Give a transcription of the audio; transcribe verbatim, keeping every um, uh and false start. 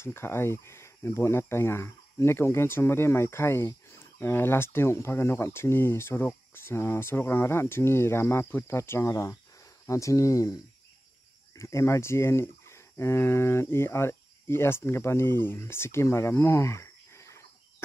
Ka·ai bon·ataenga. Neke ong·genchimode maikai lasting ong·pagnok an·chingni sorok sorokrangara, an·chingni rama footpath-rangara, an·chingni M R G N E R E S ingipani scheme-ara mo.